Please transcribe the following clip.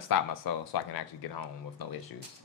Stop myself so I can actually get home with no issues.